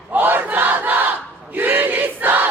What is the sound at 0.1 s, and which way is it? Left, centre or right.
Battle cry, right.